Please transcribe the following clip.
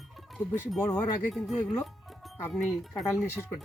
খুব বেশি বড় হওয়ার আগে কিন্তু এগুলো আপনি কাঁঠাল নিয়ে শেষ করতে।